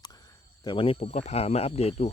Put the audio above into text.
แต่วันนี้ผมก็พามาอัปเดตดู